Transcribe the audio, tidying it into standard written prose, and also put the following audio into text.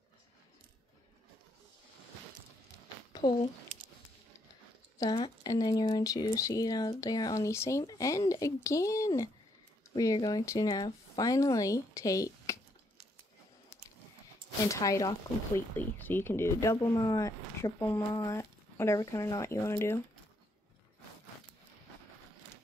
Pull that, and then you're going to see now they are on the same end again. We are going to now finally take and tie it off completely. So you can do double knot, triple knot, whatever kind of knot you want to do.